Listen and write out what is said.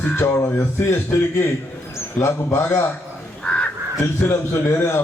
ఇచ్చేవాళ్ళం. SC ఎస్టీలకి నాకు బాగా తెలిసిన అంశం, నేనే.